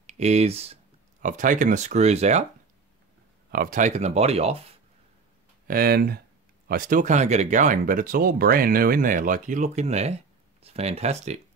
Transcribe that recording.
is I've taken the screws out, I've taken the body off, and I still can't get it going, but it's all brand new in there. Like, you look in there, it's fantastic.